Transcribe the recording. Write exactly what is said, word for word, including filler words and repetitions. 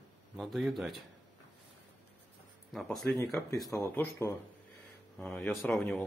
надоедать. А последней каплей стало то, что я сравнивал.